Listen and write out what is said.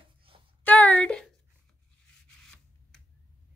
Third.